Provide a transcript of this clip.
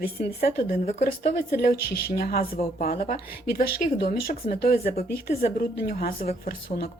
81 використовується для очищення газового палива від важких домішок з метою запобігти забрудненню газових форсунок.